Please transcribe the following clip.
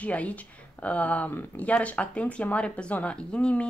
Aici, iarăși, atenție mare pe zona inimii.